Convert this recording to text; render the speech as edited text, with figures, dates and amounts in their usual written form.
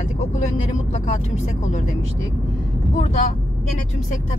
Okul önleri mutlaka tümsek olur demiştik. Burada gene tümsek.